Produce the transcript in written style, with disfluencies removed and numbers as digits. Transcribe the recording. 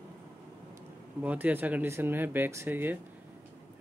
बहुत ही अच्छा कंडीशन में है, बैक से ये।